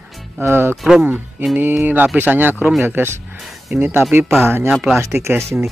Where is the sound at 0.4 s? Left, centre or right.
Right.